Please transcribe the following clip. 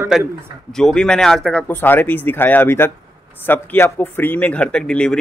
तक जो भी मैंने आज तक आपको सारे पीस दिखाया अभी तक, सबकी आपको फ्री में घर तक डिलीवरी।